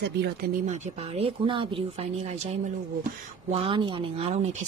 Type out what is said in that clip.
ဆက်ပြီးတော့သင်ပေးမှာဖြစ်ပါတယ်။ခုနကဗီဒီယိုဖိုင်လေးကရိုက်မလို့ကိုဝါးနေရနဲ့ငါးလုံးနဲ့ဖြစ်။